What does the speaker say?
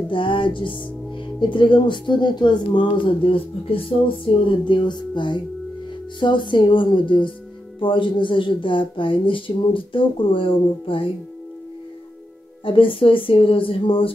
Ansiedades. Entregamos tudo em Tuas mãos, ó Deus, porque só o Senhor é Deus, Pai. Só o Senhor, meu Deus, pode nos ajudar, Pai, neste mundo tão cruel, meu Pai. Abençoe, Senhor, aos irmãos.